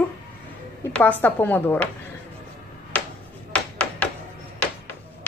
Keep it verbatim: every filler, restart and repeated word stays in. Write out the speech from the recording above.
И паста помодоро.